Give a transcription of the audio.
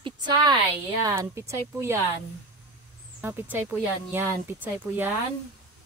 Pitsay. Yan, pitsay po yan. Pitsay po yan. Yan, pitsay po yan.